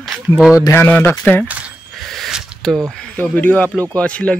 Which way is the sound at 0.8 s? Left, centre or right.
Left.